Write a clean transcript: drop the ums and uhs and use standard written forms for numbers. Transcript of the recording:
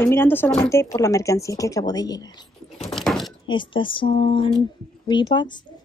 Estoy mirando solamente por la mercancía que acabó de llegar. Estas son Reeboks.